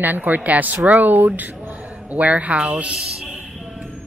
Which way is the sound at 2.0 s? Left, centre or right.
Right.